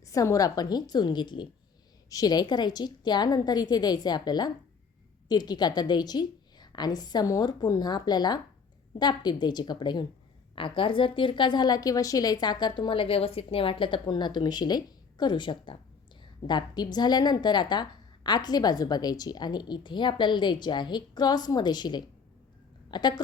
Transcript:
समोर आपण ही चून घेतली, शिलाई करायची. त्यानंतर इथे द्यायचं आहे आपल्याला तिरकी कातर द्यायची आणि समोर पुन्हा आपल्याला दापटीप द्यायची कपडे घेऊन. आकार जर तिरका झाला किंवा शिलाईचा आकार तुम्हाला व्यवस्थित नाही वाटला तर पुन्हा तुम्ही शिलाई करू शकता. दापटीप झाल्यानंतर आता आतली बाजू बघायची आणि इथे आपल्याला द्यायची आहे क्रॉसमध्ये शिलाई. आता.